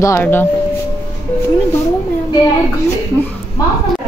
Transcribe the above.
Dardı. Önü dar olmayan bir marka yok mu?